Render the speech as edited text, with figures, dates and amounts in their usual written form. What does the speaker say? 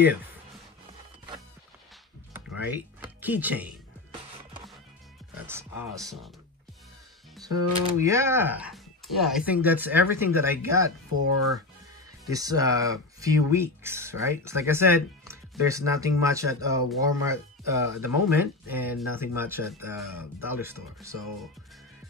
Gift, right? Keychain. That's awesome. So yeah, I think that's everything that I got for this few weeks, right? It's like I said, there's nothing much at Walmart at the moment, and nothing much at dollar store. So